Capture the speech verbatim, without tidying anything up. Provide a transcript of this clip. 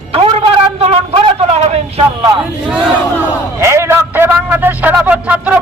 দুর্বার আন্দোলন গড়ে তোলা হবে ইনশাল্লাহ। এই লক্ষ্যে বাংলাদেশ খেলাফত ছাত্র।